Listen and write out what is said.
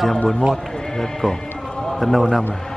1941, rất cổ, rất lâu năm rồi.